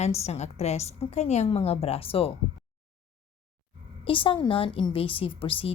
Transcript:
Ng aktres ang kanyang mga braso. Isang non-invasive procedure.